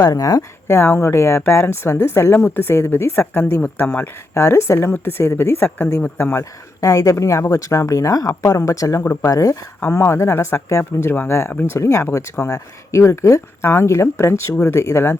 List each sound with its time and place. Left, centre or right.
0.0 s speech: left
0.7 s speech: left
3.2 s speech: left
4.4 s speech: left
6.4 s speech: left
9.9 s speech: left
11.0 s speech: left
11.3 s speech: left